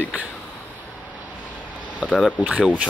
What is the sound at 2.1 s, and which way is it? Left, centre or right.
Speech, centre.